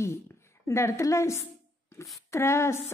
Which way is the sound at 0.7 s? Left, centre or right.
Left.